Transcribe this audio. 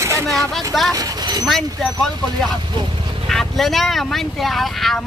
না বাদবা মানতে কল কলি হাসবো আতলে না মানতে।